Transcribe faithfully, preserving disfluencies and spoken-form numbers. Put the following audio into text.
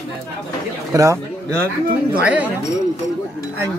Cái đó. Được, chú giỏi anh. Anh.